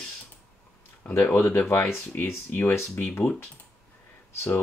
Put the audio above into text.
And the other device is USB boot. So